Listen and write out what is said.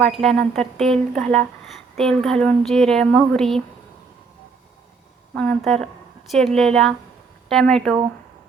वाटल्यानंतर तेल घाला. तेल घालून जिरे, मोहरी, मग नंतर चिरलेला टमॅटो.